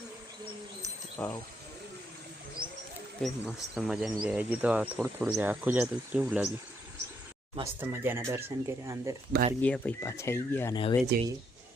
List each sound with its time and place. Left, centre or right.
1.2 s speech: centre
2.6 s wild animals: centre
3.2 s speech: centre
7.5 s speech: centre
9.6 s speech: centre
10.8 s speech: centre